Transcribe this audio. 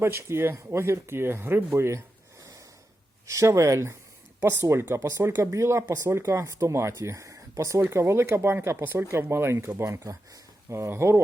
Кабачки, огірки, гриби, щавель, пасолька, пасолька біла, пасолька в томаті, пасолька велика банка, пасолька маленька банка, горох.